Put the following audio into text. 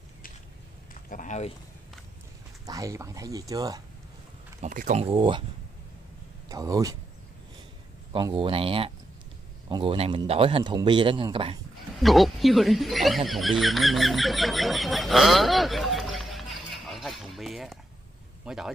Các bạn ơi, đây bạn thấy gì chưa? Một cái con rùa. Trời ơi, con rùa này á, con rùa này mình đổi thành thùng bia đó nha các bạn. Đổi thành thùng bia mới đổi hết thùng bia á mới đổi.